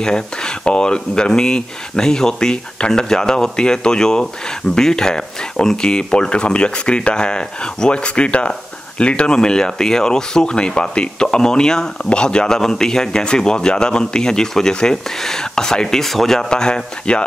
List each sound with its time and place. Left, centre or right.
0.0 s speech: centre
16.4 s speech: centre